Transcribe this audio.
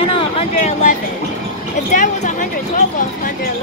And 111. If that was 112 or 111.